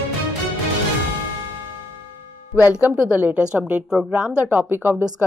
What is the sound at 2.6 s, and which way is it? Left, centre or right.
A woman's voice, centre.